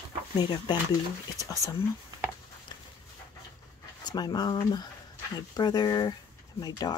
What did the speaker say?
Made of bamboo. It's awesome. It's my mom, my brother, and my daughter.